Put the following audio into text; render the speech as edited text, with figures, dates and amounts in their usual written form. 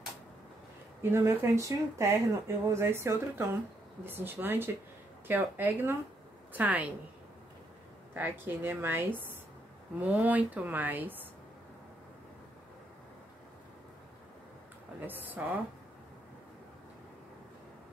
E no meu cantinho interno eu vou usar esse outro tom de cintilante, que é o Egnon Time. Tá? Aqui ele é mais, muito mais. Olha só.